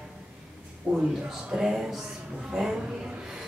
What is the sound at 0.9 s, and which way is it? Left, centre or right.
Speech, centre.